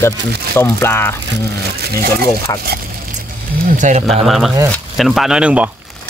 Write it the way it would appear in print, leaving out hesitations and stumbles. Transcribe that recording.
ก็ต้มปลา นี่ก็ลวกผัก ใส่น้ำปลา มา มา ใส่น้ำปลาน้อยหนึ่งบ่